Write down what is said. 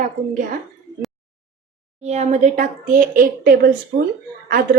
टाकून घ्या. यामध्ये टाकते 1 टेबलस्पून अद्रक.